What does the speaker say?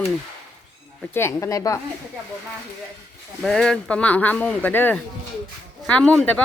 นี่บ่แจ้งปานใดบ่ เบิ่งป้าเมาหามุมก็เด้อ หามุมแต่ป้า